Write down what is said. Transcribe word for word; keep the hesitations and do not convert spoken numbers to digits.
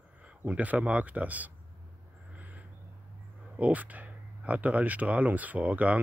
Und er vermag das. Oft hat er einen Strahlungsvorgang.